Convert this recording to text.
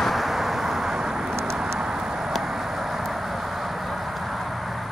(no speech)